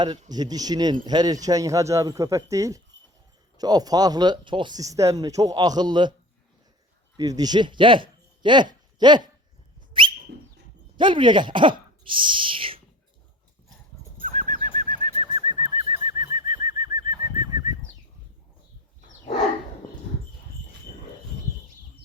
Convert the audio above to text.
Her dişinin, her erkeğin yıkacağı bir köpek değil. Çok farklı, çok sistemli, çok akıllı bir dişi. Gel, gel, gel. Gel buraya gel. Aha. Şşş.